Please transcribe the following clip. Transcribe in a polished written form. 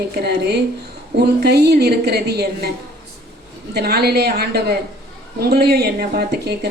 கேட்கிறாரு, உன் கையில் இருக்கிறது என்ன? இந்த நாளிலே ஆண்டவர் உங்களையும் என்னை பார்த்து கேட்கிறார்.